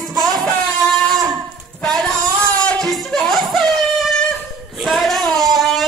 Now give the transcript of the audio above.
Chismosa! Sana all! Chismosa! Sana all!